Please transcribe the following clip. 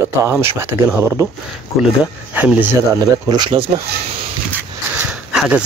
نقطعها مش محتاجينها برضو، كل ده حمل زيادة على النبات ملوش لازمه. حاجة.